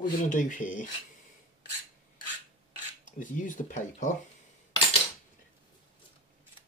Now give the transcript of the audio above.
What we're going to do here is use the paper.